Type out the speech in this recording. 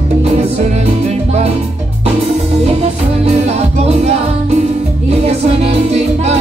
Y que suene el timbal, y que suene la conga, y que suene el timbal.